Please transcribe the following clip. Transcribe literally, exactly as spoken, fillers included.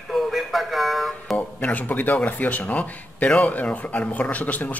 Ven pa' acá. Bueno, es un poquito gracioso, ¿no? Pero a lo mejor nosotros tenemos